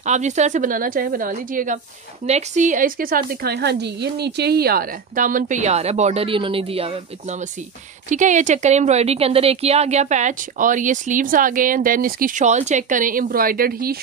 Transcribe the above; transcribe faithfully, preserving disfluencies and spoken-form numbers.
आप जिस तरह से बनाना चाहें बना लीजिएगा। नेक्स्ट ही इसके साथ दिखाएं। हाँ जी, ये नीचे ही आ रहा है, दामन पे ही आ रहा है, बॉर्डर ही उन्होंने दिया हुआ है इतना वसी, ठीक है। ये चेक करें, एम्ब्रॉयडरी के अंदर एक ये आ गया पैच और ये स्लीव्स आ गए हैं। Then इसकी शॉल चेक करें, एम्ब्रॉयडर्ड ही।